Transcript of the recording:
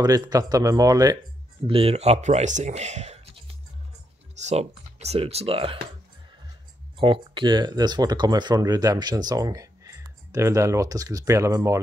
Favoritplatta med Marley blir Uprising. Som ser ut sådär. Och det är svårt att komma ifrån Redemption Song. Det är väl den låten jag skulle spela med Marley.